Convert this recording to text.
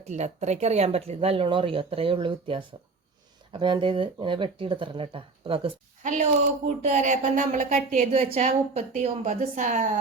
പറ്റില്ല, അത്രയ്ക്ക് അറിയാൻ പറ്റില്ല. ഇത് നല്ലോണം അറിയും, അത്രയേ ഉള്ളൂ വ്യത്യാസം. അപ്പോൾ ഞാൻ എന്ത് ചെയ്ത് ഇങ്ങനെ വെട്ടിയെടുത്തിട്ടുണ്ട് കേട്ടോ. അപ്പോൾ നമുക്ക് ഹലോ കൂട്ടുകാരെ, അപ്പം നമ്മൾ കട്ട് ചെയ്ത് വെച്ച 39.